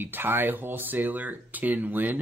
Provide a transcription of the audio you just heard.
Thai wholesaler Tin Win.